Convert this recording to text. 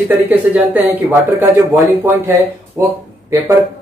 इसी तरीके से जानते हैं कि वाटर का जो बॉइलिंग पॉइंट है वो पेपर।